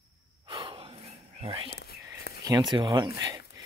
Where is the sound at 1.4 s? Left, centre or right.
Right.